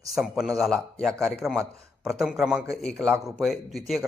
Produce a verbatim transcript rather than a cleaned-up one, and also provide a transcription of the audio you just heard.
संपन्न झाला. या कार्यक्रमात प्रथम क्रमांक एक लाख रुपये, द्वितीय.